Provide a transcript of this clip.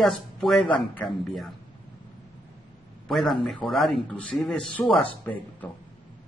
Puedan cambiar, puedan mejorar inclusive su aspecto.